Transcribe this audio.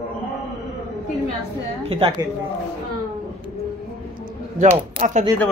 কৃমি আছে। ফিতা কৃমি। যাও, আচ্ছা দিয়ে দেবো।